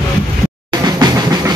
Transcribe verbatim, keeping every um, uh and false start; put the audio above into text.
(no speech)